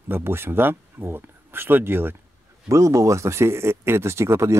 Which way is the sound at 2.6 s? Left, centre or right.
Right.